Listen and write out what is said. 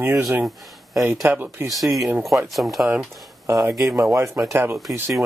Using a tablet PC in quite some time. I gave my wife my tablet PC.